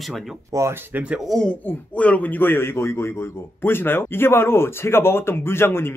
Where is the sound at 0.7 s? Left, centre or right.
Right.